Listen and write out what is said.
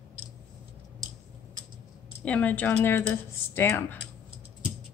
image on there, the stamp.